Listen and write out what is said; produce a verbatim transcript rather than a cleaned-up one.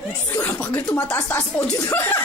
Diyos ko, napaka tumataas-taas po dito.